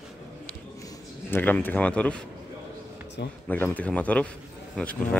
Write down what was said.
Nagramy tych amatorów? Co? Nagramy tych amatorów? Znaczy kurwa.